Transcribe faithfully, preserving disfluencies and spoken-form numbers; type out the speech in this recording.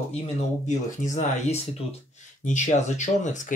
Именно у белых. Не знаю, есть ли тут ничья за черных, скорее.